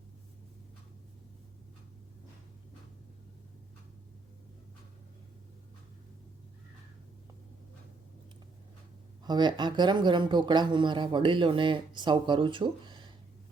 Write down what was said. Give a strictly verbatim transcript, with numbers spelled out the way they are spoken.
હવે આ ગરમ ગરમ ઢોકળા હું મારા વડીલોને સર્વ કરું છું.